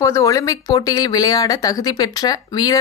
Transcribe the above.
தற்போது ஒலிம்பிக் போட்டியில் விளையாட தகுதி பெற்ற வீரர்.